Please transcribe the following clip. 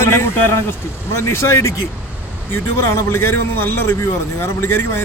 കൂട്ടുകാരാണ് Christy. നമ്മുടെ നിഷ ഇടുക്കി യൂട്യൂബറാണ്. പുള്ളിക്കാരി വന്ന് നല്ല റിവ്യൂ പറഞ്ഞു. കാരണം പുള്ളിക്കാരിക്ക്.